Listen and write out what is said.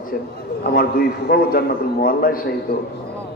আমার দুই ফুফাও জান্নাতুল মুআল্লায় শায়িত।